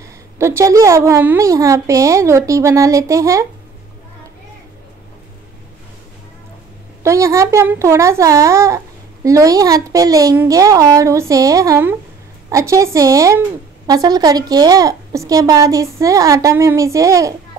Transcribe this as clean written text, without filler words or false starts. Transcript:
तो चलिए अब हम यहाँ पे रोटी बना लेते हैं। तो यहाँ पे हम थोड़ा सा लोई हाथ पे लेंगे और उसे हम अच्छे से मसल करके उसके बाद इस आटा में हम इसे।